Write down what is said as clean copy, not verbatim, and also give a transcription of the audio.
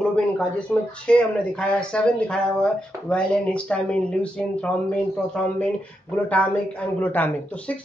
Globin का, जिसमें 6 हमने दिखाया है, 7 दिखाया हुआ है, valine, histamine, leucine, thrombin, prothrombin, glutamic and glutamic. तो 6।